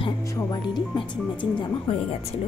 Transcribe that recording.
হ্যাঁ, সবারই matching matching জামা হয়ে গেছিলো।